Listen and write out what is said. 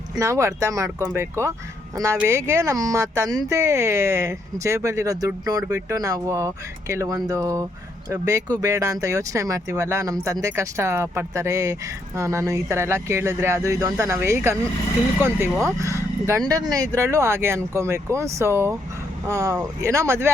ನಾವು ಅರ್ಥ ಮಾಡ್ಕೊಬೇಕು. ನಾವು ಹೇಗೆ ನಮ್ಮ ತಂದೆ ಜೇಬಲ್ಲಿರೋ ದುಡ್ಡು ನೋಡಿಬಿಟ್ಟು ನಾವು ಕೆಲವೊಂದು ಬೇಕು ಬೇಡ ಅಂತ ಯೋಚನೆ ಮಾಡ್ತೀವಲ್ಲ, ನಮ್ಮ ತಂದೆ ಕಷ್ಟ ಪಡ್ತಾರೆ, ನಾನು ಈ ಥರ ಎಲ್ಲ ಕೇಳಿದ್ರೆ ಅದು ಇದು ಅಂತ ನಾವು ಹೇಗೆ ತಿಳ್ಕೊತೀವೋ, ಗಂಡನ ಇದರಲ್ಲೂ ಹಾಗೆ ಅಂದ್ಕೊಬೇಕು. ಸೊ ಏನೋ ಮದುವೆ.